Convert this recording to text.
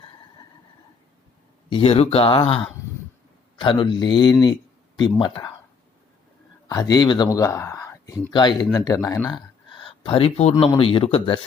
ఎరుక తను లేని పిమ్మట. అదే విధముగా ఇంకా ఏంటంటే నాయన, పరిపూర్ణమును ఎరుక దర్శ.